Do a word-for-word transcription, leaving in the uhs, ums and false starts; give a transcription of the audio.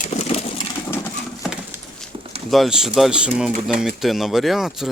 Дальше, дальше ми будемо йти на варіатори.